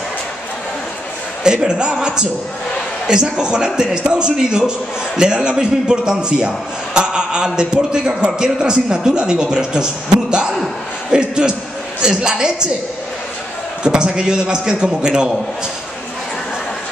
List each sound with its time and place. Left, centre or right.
1.4 s a man's voice: centre
13.8 s a man's voice: right